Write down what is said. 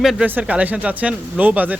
ড্রেসের কালেকশন চাচ্ছেন low budget.